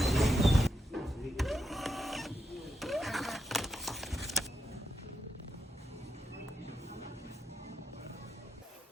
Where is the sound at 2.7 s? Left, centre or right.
Centre.